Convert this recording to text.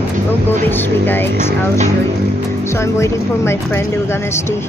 We'll go this way, guys. I'll show you. So I'm waiting for my friend. We're gonna stay.